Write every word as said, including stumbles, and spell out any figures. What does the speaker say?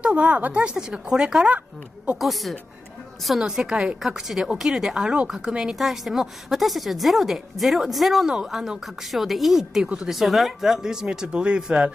とは、私たちがこれから起こす、その世界各地で起きるであろう革命に対しても、私たちはゼロでゼロゼロのあの確証でいいっていうことですよね。 So that, that leads me to believe that.